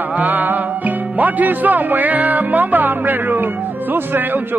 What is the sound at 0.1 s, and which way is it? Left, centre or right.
Speech, right.